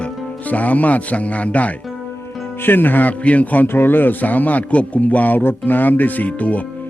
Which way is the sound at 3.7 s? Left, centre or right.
Left.